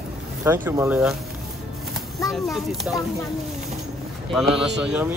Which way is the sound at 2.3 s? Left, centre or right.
Centre.